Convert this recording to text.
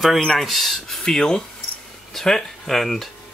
Very nice feel to it, and